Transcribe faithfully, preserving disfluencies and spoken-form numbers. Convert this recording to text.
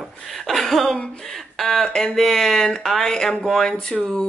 Um, uh, and then I am going to